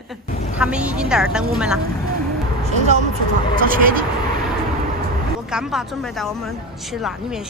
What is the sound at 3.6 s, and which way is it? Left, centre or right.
Speech, right.